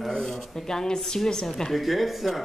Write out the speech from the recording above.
Wir gehen es zu, sogar. Wie geht's dir?